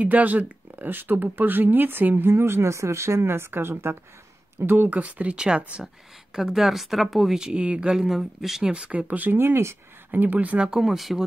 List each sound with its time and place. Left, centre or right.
0.0 s speech: right
4.6 s speech: right; by 5.6 s centre
6.3 s speech: centre; by 7.9 s right
7.9 s speech: centre
8.7 s speech: right
9.4 s speech: right
10.1 s speech: right
10.6 s speech: centre